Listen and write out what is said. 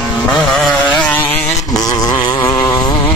(no speech)